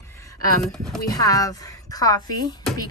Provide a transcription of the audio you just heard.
We have coffee.